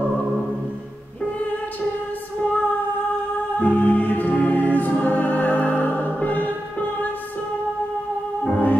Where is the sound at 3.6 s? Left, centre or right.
Left.